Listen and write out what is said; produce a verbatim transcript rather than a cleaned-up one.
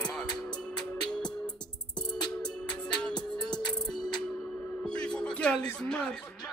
Girl is mad.